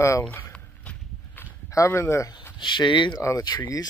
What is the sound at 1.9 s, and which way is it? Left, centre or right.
Speech, left.